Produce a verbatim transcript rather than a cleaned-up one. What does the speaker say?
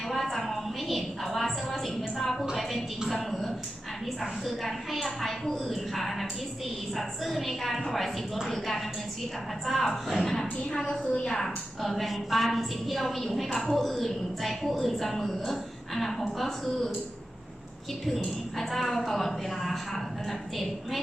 ว่าจะมองไม่เห็น แต่ว่าเชื่อว่าสิ่งที่พระเจ้าพูดไว้เป็นจริงเสมอ อันที่สามคือการให้อภัยผู้อื่นค่ะ อันดับที่สี่สัตย์ซื่อในการถวายสิบลดหรือการดำเนินชีวิตกับพระเจ้า อันดับที่ห้าก็คืออย่าเอ่อแบ่งปันสิ่งที่เรามีอยู่ให้กับผู้อื่นหนุนใจผู้อื่นเสมอ อันดับหกก็คือ คิดถึงพระเจ้าตลอดเวลาค่ะ อันดับเจ็ดไม่